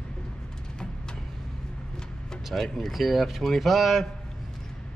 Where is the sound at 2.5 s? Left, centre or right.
Centre.